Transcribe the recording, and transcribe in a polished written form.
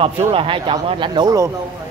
Hộp xuống là hai chồng lãnh đủ luôn.